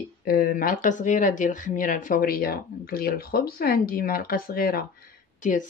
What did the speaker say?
معلقه صغيرة ديال الخميره الفورية ديال الخبز، وعندي معلقه صغيرة ديال.